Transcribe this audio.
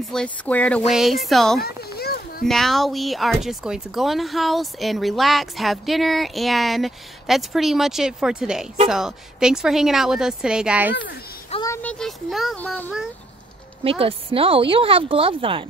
List squared away, so now we are just going to go in the house and relax, have dinner, and that's pretty much it for today. So thanks for hanging out with us today, guys. Mama, I want to make a snow, Mama. Make a snow? You don't have gloves on.